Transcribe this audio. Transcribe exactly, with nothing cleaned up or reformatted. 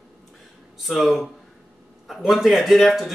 So one thing I did have to do.